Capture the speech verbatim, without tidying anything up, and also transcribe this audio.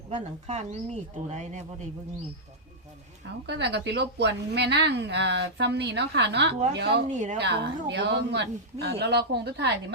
วันอังคารมันมีตัวใดแน่บ่ได้เบิ่งนี่ เอาก็สั่งก็สิรบกวนแม่นางอ่าซ้ำนี่เนาะค่ะเนาะ ตัว เดี๋ยว ซ้ำนี่แล้ว จ้ะ ของเฮา เดี๋ยว ก็บ่ งวด มี อ่าเรารอโค้งสุดท้ายสิ